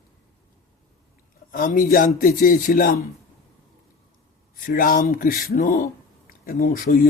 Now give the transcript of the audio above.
আমি জানতে চেয়েছিলাম শ্রীরামকৃষ্ণ এবং